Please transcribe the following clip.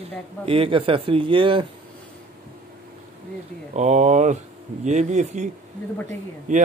एक एसेसरी ये है और ये भी इसकी, ये।